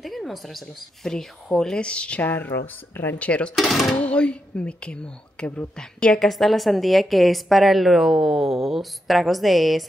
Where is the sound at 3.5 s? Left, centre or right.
Centre.